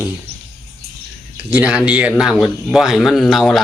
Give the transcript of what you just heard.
กินอาหารดีกันน้ำก็บ่ให้มันเน่าหลาย